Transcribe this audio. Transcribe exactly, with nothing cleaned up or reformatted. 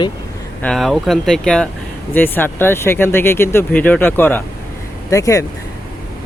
ওখান থেকে যে ছাদটা, সেখান থেকে কিন্তু ভিডিওটা করা। দেখেন।